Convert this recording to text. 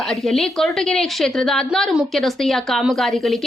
ಅಡಿಯಲ್ಲಿ ಕೊರಟಗೆರೆ ಕ್ಷೇತ್ರದ 16 ಮುಖ್ಯ ರಸ್ತೆಯ ಕಾಮಗಾರಿಗಳಿಗೆ.